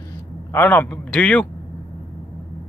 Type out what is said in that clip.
I don't know. Do you?